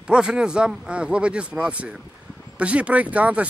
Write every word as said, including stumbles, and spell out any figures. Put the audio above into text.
Профильный зам главы администрации, точнее проектанта.